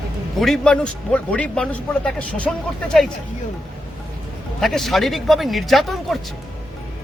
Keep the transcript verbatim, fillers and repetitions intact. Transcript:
গরিব মানুষ গরিব মানুষ বলে তাকে শোষণ করতে চাইছে, তাকে শারীরিকভাবে নির্যাতন করছে।